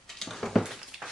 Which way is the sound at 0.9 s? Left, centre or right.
Centre.